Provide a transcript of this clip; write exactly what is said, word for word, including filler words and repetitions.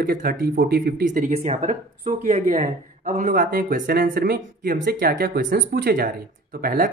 Thirty forty fifty इस तरीके से यहाँ पर शो किया गया है। अब हम लोग आते हैं क्वेश्चन आंसर में कि हमसे क्या क्या क्वेश्चंस पूछे जा रहे हैं। तो पहला।